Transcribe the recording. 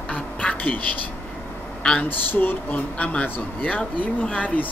Are packaged and sold on Amazon. He even have his